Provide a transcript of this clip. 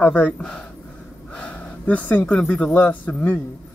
Alright, this ain't gonna be the last of me.